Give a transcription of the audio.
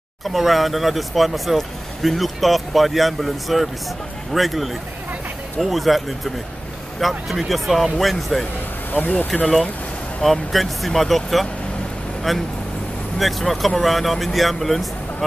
Come around and I just find myself being looked after by the ambulance service regularly. Always happening to me. It happened to me just Wednesday. I'm walking along, I'm going to see my doctor, and next time I come around, I'm in the ambulance.